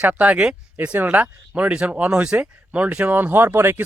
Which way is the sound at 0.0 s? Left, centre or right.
Centre.